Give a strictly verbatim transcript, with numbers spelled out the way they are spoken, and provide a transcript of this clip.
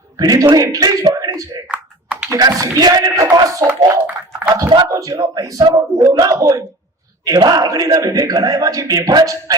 પીડિતોની એટલી જ માંગણી છે કે આ સીબીઆઈ ને તપાસ સોંપો અથવા તો જેનો પૈસાનો ડોળો ના હોય એવા આંગળીના વેઢે ઘણા એવા જે બે પાંચ.